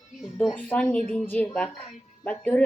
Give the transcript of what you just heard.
97. Bak. Bak görüyor.